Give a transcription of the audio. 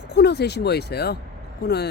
코코넛에 심어 있어요. 코코넛.